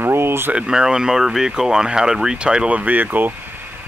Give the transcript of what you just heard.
Rules at Maryland Motor Vehicle on how to retitle a vehicle.